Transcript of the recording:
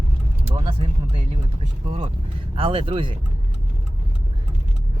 Бо у нас вимкнутий лівий показчик повороту. Але, друзі,